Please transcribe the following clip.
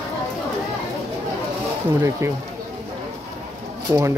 वो देखिए 400।